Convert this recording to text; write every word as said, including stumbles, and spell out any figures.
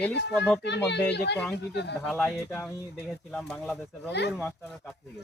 Alice পদ্ধতির মধ্যে এই যে কংক্রিটের ঢালাই, এটা আমি দেখেছিলাম বাংলাদেশের রবিউল মাস্টারের কাছ থেকে।